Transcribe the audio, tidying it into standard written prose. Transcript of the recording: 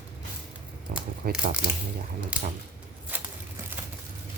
ต้องค่อยๆตัดนะไม่อยากให้มันช้ำ